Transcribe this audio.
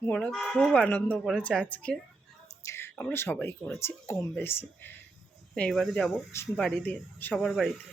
ওরা খুব আনন্দ করেছে আজকে, আমরা সবাই করেছি কম বেশি। এইবারে যাব বাড়ি দিয়ে সবার বাড়িতে।